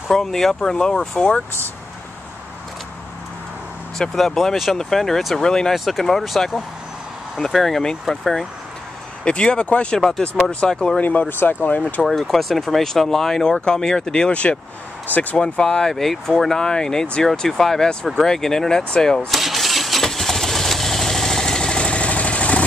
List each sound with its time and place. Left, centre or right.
0.1 s speech: centre
4.3 s speech: centre
9.2 s speech: centre
11.0 s speech: left
11.2 s speech: left
12.0 s speech: centre; by 14.6 s left
15.0 s speech: left
15.3 s speech: centre
19.3 s engine starting: centre; by 22.7 s left